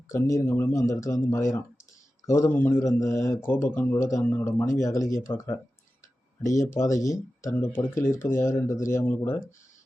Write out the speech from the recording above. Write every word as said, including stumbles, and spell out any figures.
கண்ணீரும் கமலமும் அந்த இடத்துல வந்து மறையிறான். கௌதம முனிவர் அந்த கோப கண்களோட தன்னோட மனைவி அகலிகையை பார்க்குறார். அடியே பாதகி, தன்னோட படுக்கையில் இருப்பது யார் என்று தெரியாமல் கூட.